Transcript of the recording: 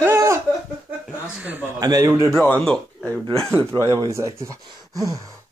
Han skulle bara vara Nej, men jag gjorde det bra ändå. Jag gjorde det väldigt bra. Jag var ju såhär.